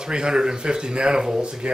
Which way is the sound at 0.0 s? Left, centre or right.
Centre.